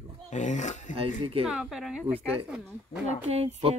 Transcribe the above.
Ahí sí que. No, pero en este caso no. Pues.